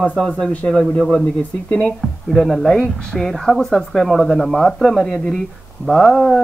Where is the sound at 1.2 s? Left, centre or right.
Left.